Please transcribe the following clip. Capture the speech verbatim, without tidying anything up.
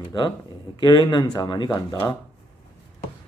예, 깨어있는 자만이 간다.